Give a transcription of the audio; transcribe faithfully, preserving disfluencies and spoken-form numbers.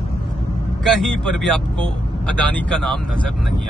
कहीं पर भी आपको अदानी का नाम नजर नहीं।